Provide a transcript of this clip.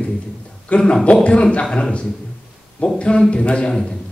돼야 됩니다. 그러나 목표는 딱 하나가 있어야 돼요. 목표는 변하지 않아야 됩니다.